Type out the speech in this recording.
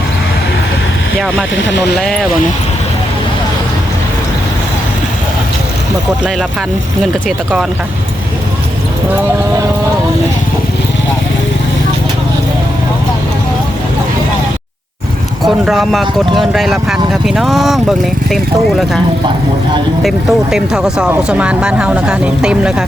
ยาวมาถึงถนนแล้วบอกนี้ มากดไร่ละพันเงินเกษตรกรค่ะ โอ้ คนรอมากดเงินไร่ละพันค่ะพี่น้องเบิ่งนี่เต็มตู้เลยค่ะ เต็มตู้เต็มธกสกุสมานบ้านเฮานะคะนี่เต็มเลยค่ะ